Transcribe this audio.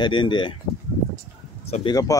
Heading there. So big up.